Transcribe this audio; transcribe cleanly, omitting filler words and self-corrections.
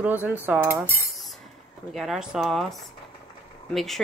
Noodles and sauce. We got our sauce. Make sure